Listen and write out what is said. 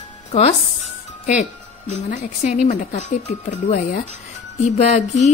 cos X, dimana X-nya ini mendekati pi per 2 ya, dibagi